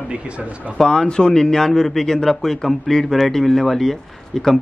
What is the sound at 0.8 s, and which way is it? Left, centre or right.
A man's voice, centre.